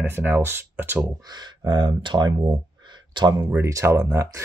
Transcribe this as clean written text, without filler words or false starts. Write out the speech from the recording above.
Anything else at all. Time will really tell on that.